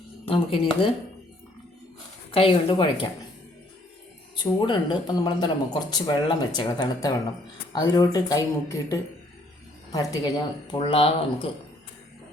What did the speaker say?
നമുക്കിനി ഇത് കൈ കൊണ്ട് കുഴയ്ക്കാം. ചൂടുണ്ട്. അപ്പം നമ്മളെന്താ കുറച്ച് വെള്ളം വെച്ചേക്കണം, തണുത്ത വെള്ളം. അതിലോട്ട് കൈ മുക്കിയിട്ട് പരത്തി കഴിഞ്ഞാൽ പൊള്ളാതെ നമുക്ക്.